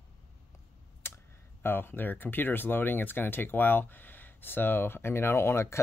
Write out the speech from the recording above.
Oh, their computer's loading. It's going to take a while. So, I mean, I don't want to cut